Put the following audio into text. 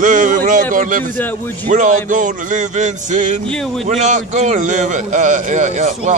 We're not going to live. That, would you, We're not going to live in sin. You would We're not going to live. Yeah. Well,